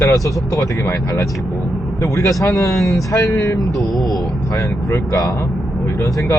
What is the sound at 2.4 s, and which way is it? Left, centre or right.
Speech, left.